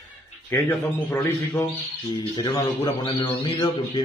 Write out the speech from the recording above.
Que ellos son muy prolíficos y sería una locura ponerle los nidos, que.